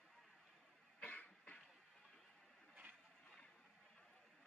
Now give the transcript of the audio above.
(no speech)